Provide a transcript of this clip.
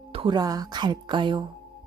돌아갈까요?